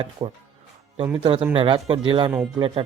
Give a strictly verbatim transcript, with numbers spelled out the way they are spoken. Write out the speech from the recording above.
રાજકોટ. તો મિત્રો, તમને રાજકોટ જિલ્લાનો ઉપલેટા.